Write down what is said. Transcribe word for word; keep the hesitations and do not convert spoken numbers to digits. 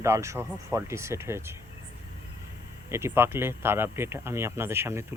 ডালসহ ফলটি সেট হয়েছে। এটি পাকলে তার আপডেট আমি আপনাদের সামনে তুলে।